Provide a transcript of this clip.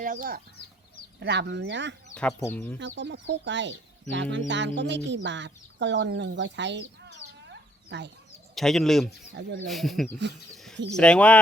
แล้วก็ รำนะ ครับผม แล้วก็มาคลุกไอ้กากน้ำตาลก็ไม่กี่บาทกะลอนหนึ่งก็ใช้ ไป ใช้จนลืม แล้วจนเลย แสดงว่า